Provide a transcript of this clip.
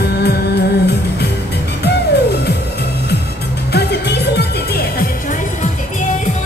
多谢李淑芳姐姐，多谢蔡淑芳姐姐。